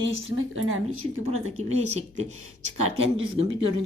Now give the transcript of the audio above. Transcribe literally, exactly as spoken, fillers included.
Değiştirmek önemli çünkü buradaki V şekli çıkarken düzgün bir görüntü.